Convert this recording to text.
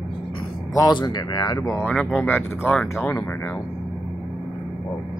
Paul's gonna get mad. Well, I'm not going back to the car and telling him right now. Well,